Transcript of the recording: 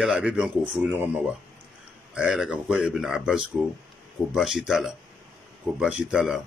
Yala a bɛ bɛn k'o furu ɲɔgɔn ma wa? A y'a yira k'a fɔ ko Ibn Abbas ko baasi t'a la, ko baasi t'a la.